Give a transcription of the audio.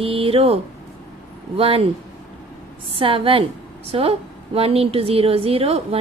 0 1 7. So 1 into 0 0, 1.